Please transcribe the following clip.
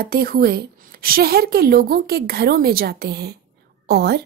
हुए शहर के लोगों के घरों में जाते हैं और।